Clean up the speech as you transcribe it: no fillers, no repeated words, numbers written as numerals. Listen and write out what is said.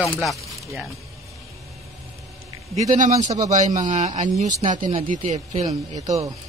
Long black. Yan. Dito naman sa baba yung mga unused natin na DTF film. Ito.